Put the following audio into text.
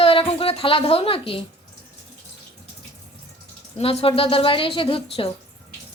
এরকম করে থালা ধোও নাকি? না ছোট দাদার বাড়ি এসে ধুচ্ছ?